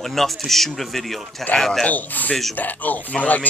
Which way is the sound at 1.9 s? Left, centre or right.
Left.